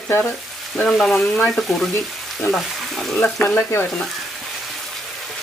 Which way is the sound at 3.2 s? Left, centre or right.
Centre.